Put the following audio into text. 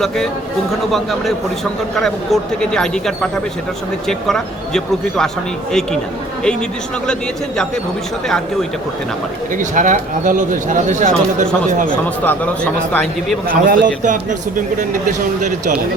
পুঙ্খানুপুঙ্খানুভাবে পরিসংখ্যান করা এবং কোর্ট থেকে যে আইডি কার্ড পাঠাবে সেটার সঙ্গে চেক করা যে প্রকৃত আসামি এই কিনা। এই নির্দেশনাগুলো দিয়েছেন যাতে ভবিষ্যতে আর কেউ এটা করতে না পারে। এটা কি সারা আদালতে, সারা দেশে আদালতের মধ্যে হবে? সমস্ত আদালত, সমস্ত আইনজীবী এবং সমস্ত আদালত তো আপনার সুপ্রিম কোর্টের নির্দেশ অনুযায়ী চলে।